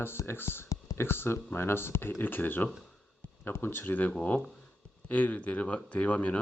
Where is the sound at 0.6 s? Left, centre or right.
Left.